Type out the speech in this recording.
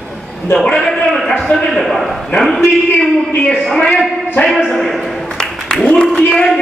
இந்த உலகத்தில் ஒரு கஷ்டம் இல்லைப்பா. நம்பிக்கை ஊட்டிய சமயம் சைவ சமயம். ஊட்டிய.